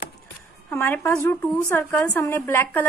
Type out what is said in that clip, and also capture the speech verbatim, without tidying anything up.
हमारे पास जो to circles हमने ब्लैक कलर।